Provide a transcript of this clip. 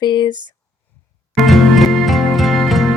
Hafiz.